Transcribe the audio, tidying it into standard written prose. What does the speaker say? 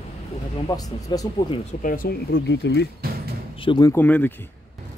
Vou reclamar bastante. Espera só um pouquinho, só pegar só um produto ali. Chegou a encomenda aqui.